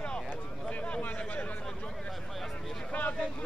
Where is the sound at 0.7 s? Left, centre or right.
Left.